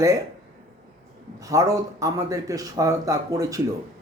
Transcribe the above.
ভারত আমাদেরকে সহায়তা করেছিল।